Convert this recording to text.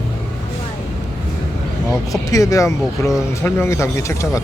커피에 대한 뭐 그런 설명이 담긴 책자 같.